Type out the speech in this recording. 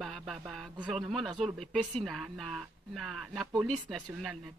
gouvernement nazoloba epesi na police nationale na.